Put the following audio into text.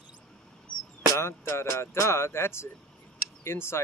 Da da da da, that's it. Inside.